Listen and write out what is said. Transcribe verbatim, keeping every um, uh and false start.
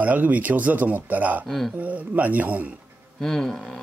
ラグビー共通だと思ったら、うん、まあ日本。うん。